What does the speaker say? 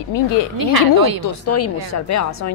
Mingi muutus toimus seal peas, on.